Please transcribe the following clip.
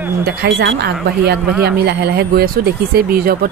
দেখাই যাম। আগবাঢ়ি আগবাঢ়ি আমি লাহে লাহে গৈ আছোঁ। দেখিছে ব্ৰিজৰ ওপৰত।